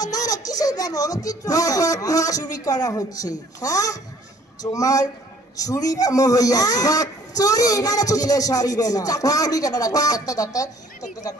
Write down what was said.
না না, কিসের ব্যায়াম হবে? কিচ্ছু না। চুরি করা হচ্ছে। হ্যাঁ, তোমার ছুরি ব্যামো হইয়াছে। চুরি? না না, দিলে সারিবে না। চুরি কেন? Doctor doctor doctor.